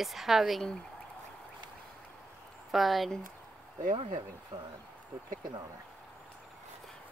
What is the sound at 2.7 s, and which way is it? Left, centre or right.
Speech, centre.